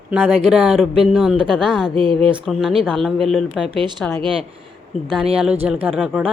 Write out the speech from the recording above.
నా దగ్గర రుబ్బింది ఉంది కదా, అది వేసుకుంటున్నాను. ఇది అల్లం వెల్లుల్లిపాయ పేస్ట్, అలాగే ధనియాలు జీలకర్ర కూడా.